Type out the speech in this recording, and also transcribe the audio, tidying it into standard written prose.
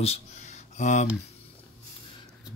It's